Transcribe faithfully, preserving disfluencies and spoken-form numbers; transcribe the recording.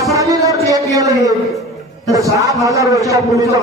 जर चेक केलं हे तर सात हजार वर्षापूर्वीचं.